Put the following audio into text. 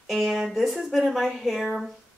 And this has been in my hair.